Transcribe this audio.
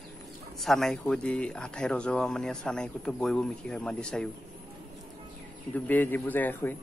सानायखौ दि हाथाय रज'बा माने सानायखौथ' बयबो मिथिखायो मादि सायो, खिन्थु बे जेबो जायाखै।